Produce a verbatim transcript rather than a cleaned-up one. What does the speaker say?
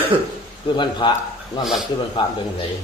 คืนวันพระนอนวัดคืนวันพระเป็นไง